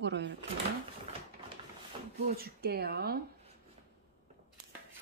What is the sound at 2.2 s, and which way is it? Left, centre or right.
Speech, right.